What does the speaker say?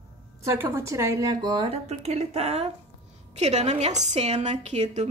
Só que eu vou tirar ele agora porque ele tá tirando a minha cena aqui do